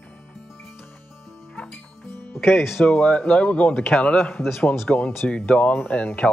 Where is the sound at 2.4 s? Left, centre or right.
Centre.